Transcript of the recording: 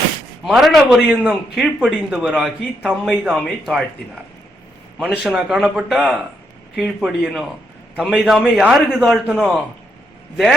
மரண பரியந்தம் கீழ்ப்படிந்தவராகி தம்மை தாமே தாழ்த்தினார். மனுஷனா காணப்பட்டா கீழ்ப்படியணும். தம்மை தாமே யாருக்கு தாழ்த்தணும்?